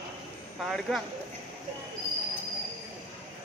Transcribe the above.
എടുക്കാം.